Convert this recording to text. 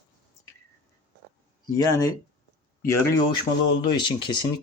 Yani yarı yoğuşmalı olduğu için kesinlikle.